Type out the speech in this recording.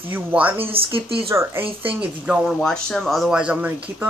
If you want me to skip these or anything, if you don't want to watch them, otherwise I'm going to keep them.